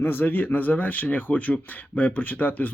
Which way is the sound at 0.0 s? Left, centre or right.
Left.